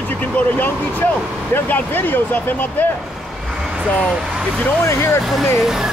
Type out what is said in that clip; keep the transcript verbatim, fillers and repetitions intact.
You can go to Yonggi Cho. They've got videos of him up there. So if you don't want to hear it from me,